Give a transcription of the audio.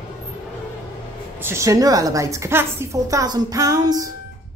It's a Schindler elevator, capacity £4,000.